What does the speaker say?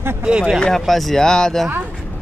E aí, rapaziada.